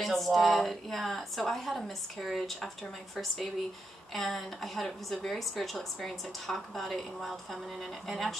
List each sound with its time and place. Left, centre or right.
0.0 s a woman's voice: centre